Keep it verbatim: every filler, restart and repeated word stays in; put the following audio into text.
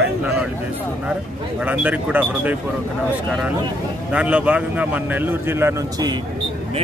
ప్రయత్నాలు వాళ్ళు చేస్తున్నారు. వాళ్ళందరికీ కూడా హృదయపూర్వక నమస్కారాలు. దానిలో భాగంగా మన నెల్లూరు జిల్లా నుంచి మే